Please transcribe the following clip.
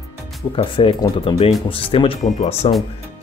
O café conta também com um sistema de pontuação.